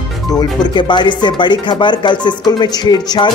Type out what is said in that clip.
धौलपुर के बारिश से बड़ी खबर, गर्ल्स स्कूल में छेड़छाड़।